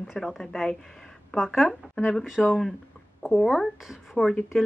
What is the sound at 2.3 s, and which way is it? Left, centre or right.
Speech, centre.